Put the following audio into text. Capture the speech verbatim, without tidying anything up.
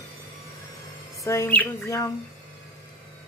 Своим друзьям.